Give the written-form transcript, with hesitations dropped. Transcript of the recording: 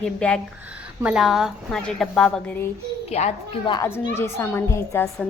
हे बॅग मला माझे डब्बा वगैरे की आज किंवा अजून जे सामान घ्यायचं असेल.